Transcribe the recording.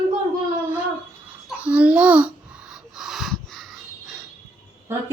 আল্লাহ।